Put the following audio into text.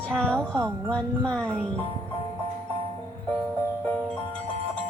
เช้าของวันใหม่